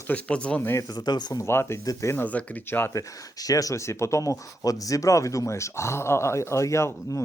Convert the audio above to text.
Хтось подзвонити, зателефонувати, дитина закричати, ще щось. І потім от зібрав і думаєш, а я, ну,